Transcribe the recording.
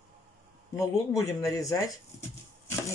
Но лук будем нарезать.